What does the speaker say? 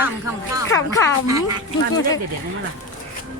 ขำ ขำ มีเลขเด็ดๆมั้งล่ะ